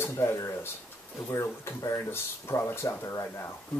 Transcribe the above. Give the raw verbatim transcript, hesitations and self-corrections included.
Competitor is, if we're comparing to products out there right now?